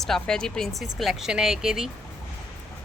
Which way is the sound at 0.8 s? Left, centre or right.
Centre.